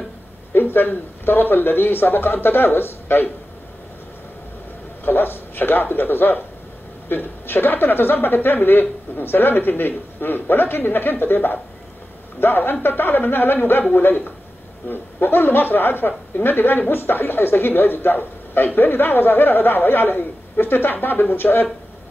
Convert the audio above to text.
انت الطرف الذي سبق ان تجاوز. أيوه. خلاص، شجاعة الاعتذار. شجاعة الاعتذار بقى تعمل إيه؟ سلامه النية. ولكن انك انت تبعت دعوه انت تعلم انها لن يجابوا إليك. وكل مصر عارفه النادي الأهلي مستحيل هيستجيب لهذه الدعوة. لأن دعوه ظاهرها دعوه إيه على إيه؟ افتتاح بعض المنشآت.